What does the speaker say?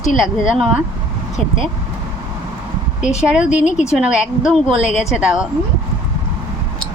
লাগছে জানো মা খেতে। প্রেশারেও দিইনি কিছু না, একদম গলে গেছে তাও।